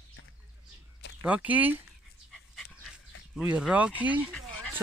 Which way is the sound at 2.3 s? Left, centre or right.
Centre.